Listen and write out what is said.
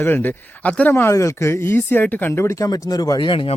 ആളുകളുണ്ട്. അത്തരം ആളുകൾക്ക് ഈസി ആയിട്ട് കണ്ടുപിടിക്കാൻ പറ്റുന്ന ഒരു വഴിയാണ് ഞാൻ.